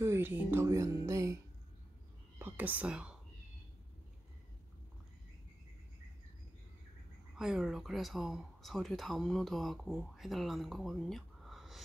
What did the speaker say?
수요일이 인터뷰였는데 바뀌었어요. 화요일로. 그래서 서류 다 업로드하고 해달라는 거거든요.